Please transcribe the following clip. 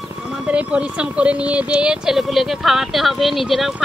আমাদের এই পরিশ্রম করে নিয়ে যেয়ে ছেলেপুলেকে খাওয়াতে হবে, নিজেরাও।